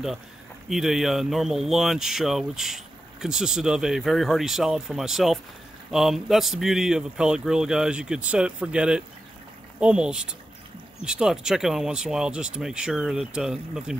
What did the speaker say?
Eat a normal lunch, which consisted of a very hearty salad for myself. That's the beauty of a pellet grill, guys. You could set it, forget it, almost. You still have to check it on once in a while just to make sure that nothing